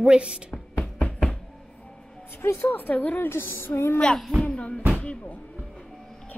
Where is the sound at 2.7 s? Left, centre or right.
Left.